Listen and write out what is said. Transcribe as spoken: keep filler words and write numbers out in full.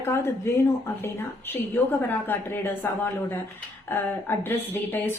யாருக்காவது வேணும் அப்படின்னா ஸ்ரீ யோகவராகா ட்ரேடர்ஸ் அவாளோட அட்ரஸ் டீடைல்ஸ்.